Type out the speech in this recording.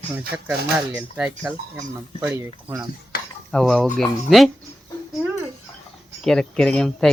ચક્કર મારી લે, સાયકલ એમને પડી હોય ખૂણામાં હવા વગરની, નહીં? ક્યારેક ક્યારેક એમ થાય.